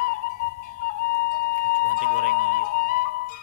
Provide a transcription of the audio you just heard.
Coba teh goreng ieu.